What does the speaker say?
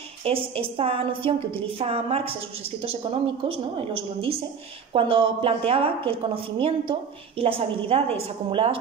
Es esta noción que utiliza Marx en sus escritos económicos, ¿no?, en los Grundrisse, cuando planteaba que el conocimiento y las habilidades acumuladas